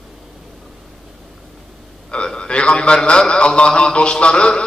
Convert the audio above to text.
Evet, peygamberler Allah'ın dostları.